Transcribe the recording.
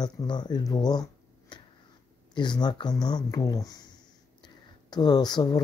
На идола и знака на Дуло. Та да се.